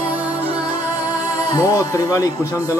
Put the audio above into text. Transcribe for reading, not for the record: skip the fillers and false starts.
Mootori valikul Sandel.